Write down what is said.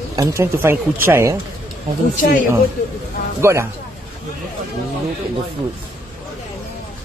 I'm trying to find kucai eh. Haven't seen. Kucai, you go to Got ah? Look at the fruits.